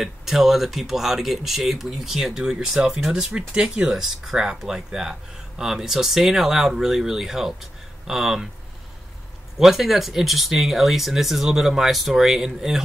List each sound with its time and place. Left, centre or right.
0.0 s speech: centre
9.6 s speech: centre